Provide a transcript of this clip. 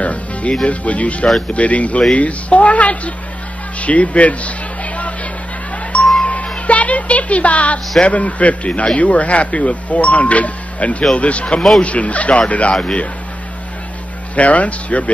Edith, will you start the bidding, please? 400. She bids 750, Bob. 750. Now, you were happy with 400 until this commotion started out here. Terrence, your bid.